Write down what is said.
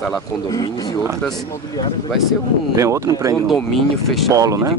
Instalar condomínios e outras. Vai ser um Tem outro condomínio fechado polo, né? De